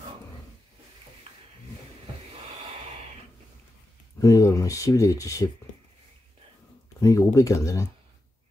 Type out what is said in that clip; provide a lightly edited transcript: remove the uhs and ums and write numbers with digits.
그럼 이거 얼마? 10이 되겠지, 10. 그럼 이게 500이 안 되네.